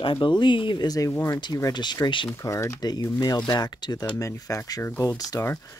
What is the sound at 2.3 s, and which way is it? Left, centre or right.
Speech, left.